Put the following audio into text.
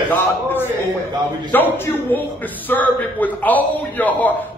God this morning? Don't you want to serve him with all your heart?